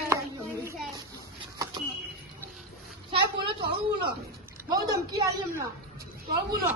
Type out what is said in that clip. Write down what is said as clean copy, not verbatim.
સાહેબ બોલો, ચોળું બોલો. બહુ ધમકી આલી એમને. ચોળું બોલો.